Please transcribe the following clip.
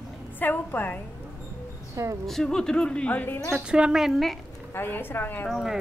1000 bae. 1000. 1000 truli. Oli lah. Sejua menek. Ayo wis 2000.